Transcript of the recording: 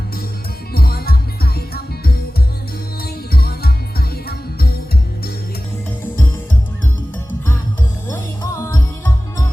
หมอลำสายทำปูเอ้ยหมอลำสายทำปูเอ้ย หากเอ๋ยออสิลำนอ